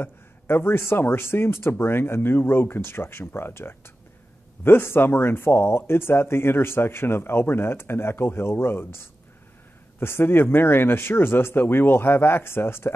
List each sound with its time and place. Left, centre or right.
0.0 s speech: left